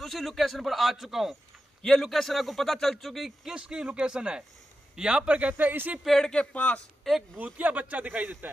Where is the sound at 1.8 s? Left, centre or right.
Centre; by 6.0 s right.